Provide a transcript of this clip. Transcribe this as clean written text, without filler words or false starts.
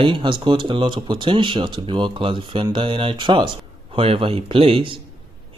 Has got a lot of potential to be world-class defender, and I trust wherever he plays,